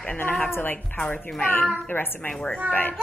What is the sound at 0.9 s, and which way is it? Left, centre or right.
A woman's voice, left.